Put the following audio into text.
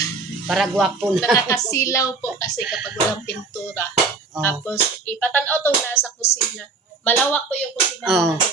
Para gwapo na. Nakakasilaw po kasi kapag walang pintura. Oh. Tapos, ipatanaw to na sa kusina. Malawak po yung kusina Oh. namin.